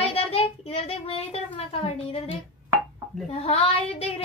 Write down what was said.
इधर देख, इधर देख, मेरी तरफ मैं कवर नहीं, इधर देख। हाँ इधर देख।